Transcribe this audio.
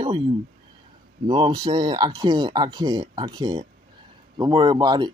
You. You know what I'm saying? I can't. Don't worry about it.